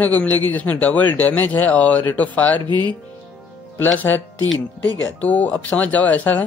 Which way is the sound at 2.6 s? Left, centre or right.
Right.